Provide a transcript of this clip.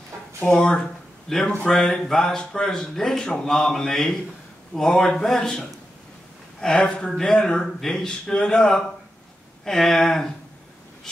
For Democratic vice presidential nominee Lloyd Bentsen. After dinner, Dee stood up and